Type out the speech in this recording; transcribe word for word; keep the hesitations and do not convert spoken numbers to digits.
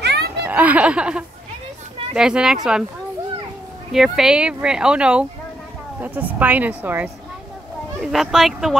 There's the next one. Your favorite. Oh no. That's a Spinosaurus. Is that like the one?